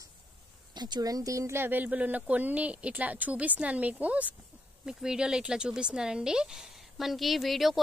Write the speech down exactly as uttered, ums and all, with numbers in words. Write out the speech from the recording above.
చూడండి, దీంట్లో అవైలబుల్ ఉన్న కొన్ని ఇట్లా చూపిస్తున్నాను మీకు, మీకు వీడియోలో ఇట్లా చూపిస్తున్నానండి. మనకి వీడియో.